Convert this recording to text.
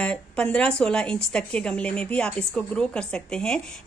15-16 inch तक के गमले में भी आप इसको ग्रो कर सकते हैं।